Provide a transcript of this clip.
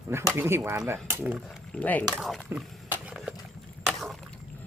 น้ำปีนี้หวานแหละ แรง